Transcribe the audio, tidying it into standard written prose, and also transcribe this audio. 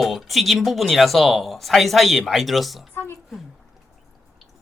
튀긴 부분이라서 사이사이에 많이 들었어. 선입금.